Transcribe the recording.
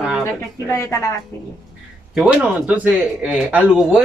Nuestro estilo de talabartería. Qué bueno, entonces algo bueno.